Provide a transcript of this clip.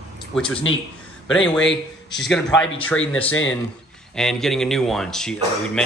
Which was neat. But anyway, she's gonna probably be trading this in and getting a new one. We